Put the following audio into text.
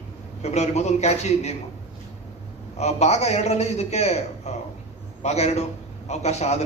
February 30 ಒಂದು catchy name. ಭಾಗ 2ರಲ್ಲಿ ಇದಕ್ಕೆ ಭಾಗ 2 ಅವಕಾಶ ಆದರೆ.